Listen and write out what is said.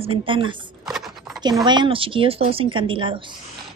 Ventanas, que no vayan los chiquillos todos encandilados.